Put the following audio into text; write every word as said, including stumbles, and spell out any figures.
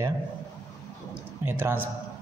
A trans.